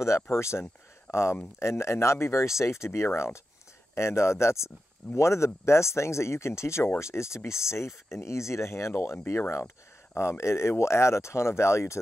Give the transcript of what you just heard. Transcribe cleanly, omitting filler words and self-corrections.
Of that person and not be very safe to be around. And that's one of the best things that you can teach a horse, is to be safe and easy to handle and be around. It will add a ton of value to